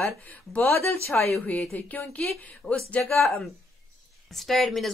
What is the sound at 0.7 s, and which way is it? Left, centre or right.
Speech, left.